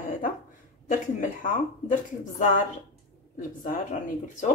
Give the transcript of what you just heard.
هذا درت الملحة، درت البزار راني قلتو.